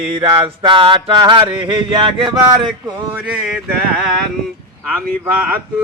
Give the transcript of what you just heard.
রাস্তাটা রে একবার করে দেন, আমি ভাত।